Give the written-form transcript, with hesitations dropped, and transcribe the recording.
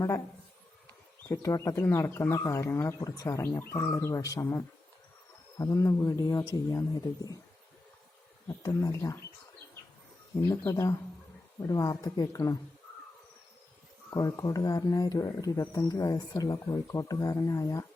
നമ്മുടെ ചുറ്റുവട്ടത്തിൽ നടക്കുന്ന കാര്യങ്ങളെക്കുറിച്ച് അറിഞ്ഞപ്പോഴുള്ളൊരു വിഷമം, അതൊന്ന് വീഡിയോ ചെയ്യാമെന്ന് കരുതി. മറ്റൊന്നല്ല, ഇന്നിപ്പോൾ ഇതാ ഒരു വാർത്ത കേൾക്കണം. കോഴിക്കോട്ടുകാരനായ ഒരു 25 വയസ്സുള്ള കോഴിക്കോട്ടുകാരനായ.